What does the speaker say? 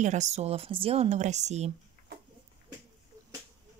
Рассолов. Сделано в России.